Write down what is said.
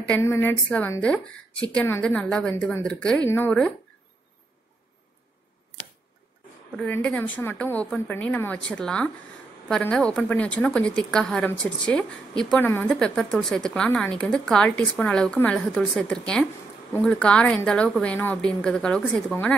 10 மினிட்ஸில் வந்து சிக்கன் வந்து நல்லா வெந்து வந்திருக்கு. இன்னும் ஒரு 2 நிமிஷம் மட்டும் ஓப்பன் பண்ணி நம்ம வச்சிடலாம். பாருங்கள், ஓப்பன் பண்ணி வச்சோன்னா கொஞ்சம் திக்காக ஆரம்பிச்சிருச்சு. இப்போ நம்ம வந்து பெப்பர் தூள் சேர்த்துக்கலாம். நான் அன்றைக்கி வந்து 1/4 டீஸ்பூன் அளவுக்கு மிளகு தூள் சேர்த்துருக்கேன். உங்களுக்கு காரம் எந்த அளவுக்கு வேணும் அப்படிங்கிறதுக்கு அளவுக்கு சேர்த்துக்கோங்க. நான்